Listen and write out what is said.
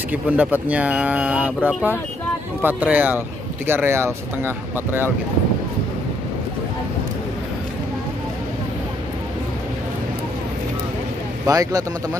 Meskipun dapatnya berapa? 4 real, 3 real setengah, 4 real gitu. Baiklah teman-teman.